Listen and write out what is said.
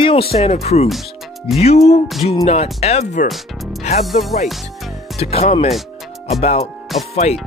Leo Santa Cruz, you do not ever have the right to comment about a fight.